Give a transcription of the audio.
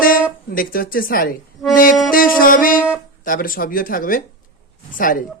দেখতে হচ্ছে সারে, দেখতে সবই, তারপরে সবইও থাকবে সারে।